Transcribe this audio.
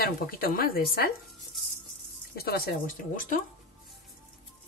Un poquito más de sal. Esto va a ser a vuestro gusto.